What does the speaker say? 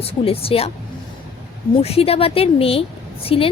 স্কুলে শ্রেয়া মুর্শিদাবাদের মেয়ে ছিলেন।